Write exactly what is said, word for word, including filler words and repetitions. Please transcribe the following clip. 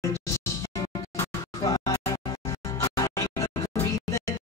which you can cry. I agree that